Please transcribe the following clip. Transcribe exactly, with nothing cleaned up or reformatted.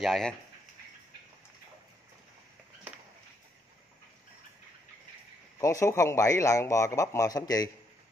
Dài ha. Con số không bảy là con bò cá bắp màu xám chì.